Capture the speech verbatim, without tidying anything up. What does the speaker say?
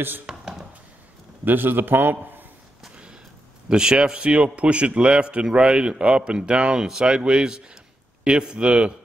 This is the pump. The shaft seal, push it left and right and up and down and sideways. If the